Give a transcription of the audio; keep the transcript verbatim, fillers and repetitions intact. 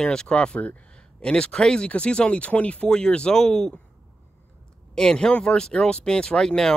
Terence Crawford. And it's crazy because he's only twenty-four years old. And him versus Errol Spence right now.